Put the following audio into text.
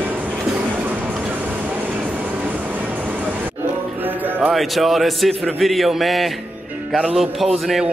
All right, y'all, that's it for the video, man. Got a little pose in there with